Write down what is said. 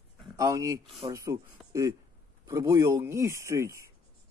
A oni po prostu próbują niszczyć.